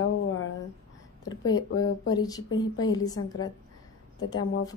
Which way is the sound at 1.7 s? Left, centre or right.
Left.